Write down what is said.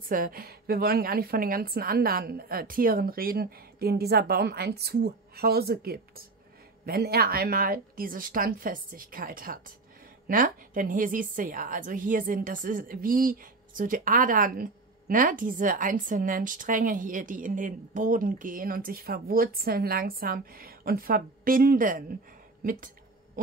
Wir wollen gar nicht von den ganzen anderen Tieren reden, denen dieser Baum ein Zuhause gibt, wenn er einmal diese Standfestigkeit hat. Ne? Denn hier siehst du ja, also hier sind, das ist wie so die Adern, ne? Diese einzelnen Stränge hier, die in den Boden gehen und sich verwurzeln langsam und verbinden mit